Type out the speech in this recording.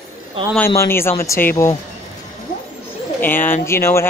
All my money is on the table. And you know what